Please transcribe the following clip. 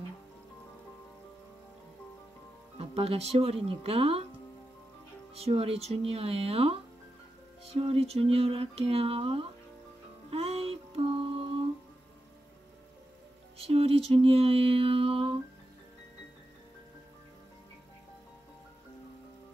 아빠가 10월이니까 10월이 주니어예요. 10월이 주니어로 할게요. 아이뻐. 10월이 주니어예요.